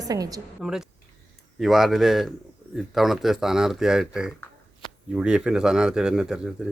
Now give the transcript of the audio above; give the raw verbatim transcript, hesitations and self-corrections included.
പ്രസംഗിച്ചു. നമ്മുടെ ഈ വാർഡിലെ ഇത്തവണത്തെ സ്ഥാനാർത്ഥിയായിട്ട് യു ഡി എഫിന്റെ സ്ഥാനാർത്ഥിയെ തന്നെ തിരഞ്ഞെടുത്തിരിക്കുന്നത്.